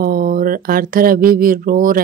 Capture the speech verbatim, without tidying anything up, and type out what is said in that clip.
और आर्थर अभी भी रो रहा।